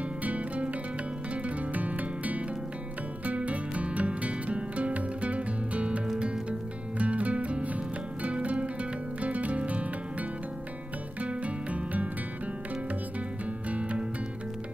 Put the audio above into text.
(no speech)